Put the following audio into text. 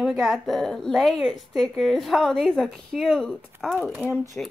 We got the layered stickers. Oh, these are cute. OMG.